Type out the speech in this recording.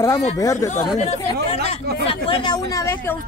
Ramos verde también. ¿Se acuerda una vez que usted